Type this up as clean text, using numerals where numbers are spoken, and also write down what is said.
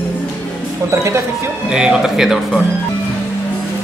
¿Con tarjeta efectivo? Con tarjeta, por favor.